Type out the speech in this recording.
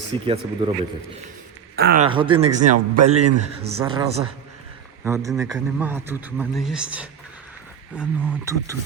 Скільки я це буду робити? А, годинник зняв, блін, зараза. Годинника нема, а тут у мене є. А ну, тут.